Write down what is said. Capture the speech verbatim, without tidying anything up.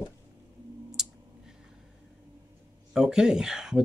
Okay, what